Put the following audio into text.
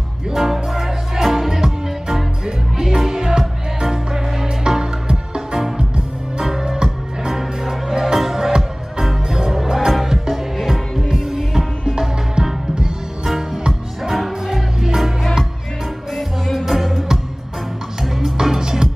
Your worst enemy could be your best friend. And your best friend, your worst enemy. So with me and drink with you. Drink with you.